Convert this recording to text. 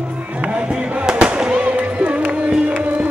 Happy birthday to you.